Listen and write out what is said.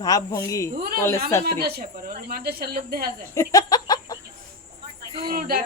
ভাব ভঙ্গি কলেজ ছাত্রী। মাদ্রাসা পড়ে, ওর মাদ্রাসার লোক দেখা যায়। চুলটা।